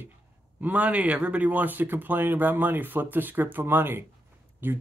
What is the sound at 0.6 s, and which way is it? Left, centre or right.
Speech, centre.